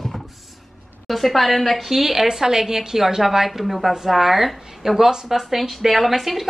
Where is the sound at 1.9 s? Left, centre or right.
Centre.